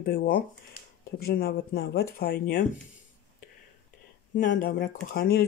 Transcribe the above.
Było. Także nawet, nawet fajnie. No dobra, kochani.